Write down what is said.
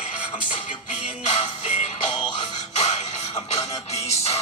I'm sick of being nothing. Alright, I'm gonna be.